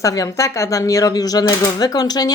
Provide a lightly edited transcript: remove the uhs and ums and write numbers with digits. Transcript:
Stawiam tak, Adam nie robił żadnego wykończenia.